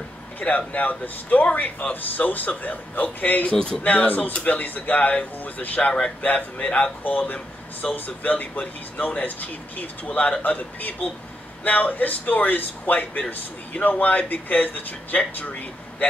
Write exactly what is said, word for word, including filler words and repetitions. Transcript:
Check it out now. The story of Sosavelli, okay? Sosa Now, Sosavelli is a guy who is a Chiraq Baphomet. I call him Sosavelli, but he's known as Chief Keef to a lot of other people. Now, his story is quite bittersweet. You know why? Because the trajectory that